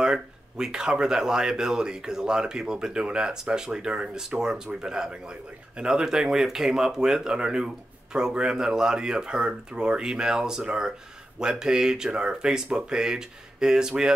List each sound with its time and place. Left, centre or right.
0.0 s speech: centre